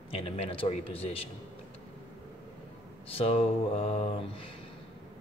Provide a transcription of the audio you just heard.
In a mandatory position. So,